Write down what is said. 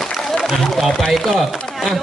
ต่อไปก็